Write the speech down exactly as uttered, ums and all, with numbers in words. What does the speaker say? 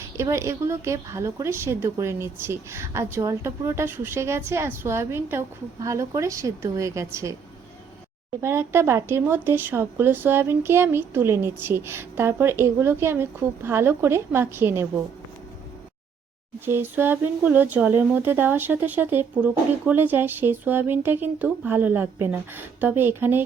এবার এগুলোকে ভালো করে সেদ্ধ করে নিচ্ছি। আর জলটা পুরোটা শুষে গেছে আর সয়াবিনটাও খুব ভালো করে সেদ্ধ হয়ে গেছে। এবার একটা বাটির মধ্যে সবগুলো সয়াবিনকে আমি তুলে নিচ্ছি। তারপর এগুলোকে আমি খুব ভালো করে মাখিয়ে নেব। যে সয়াবিনগুলো জলের মধ্যে দেওয়ার সাথে সাথে পুরোপুরি গলে যায়, সেই সয়াবিনটা কিন্তু ভালো লাগবে না। তবে এখানে।